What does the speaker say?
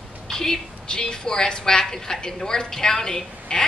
Keep G4S Wackenhut in North County.